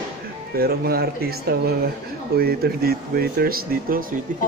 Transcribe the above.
Pero mga artista, mga waiters dito, sweetie.